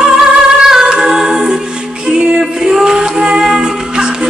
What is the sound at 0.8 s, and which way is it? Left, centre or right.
A capella, centre.